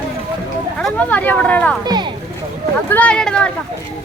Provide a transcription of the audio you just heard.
എടാ, പറയാ. അബ്ദുള്ള.